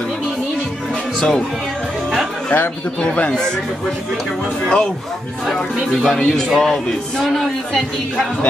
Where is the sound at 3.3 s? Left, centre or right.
Centre.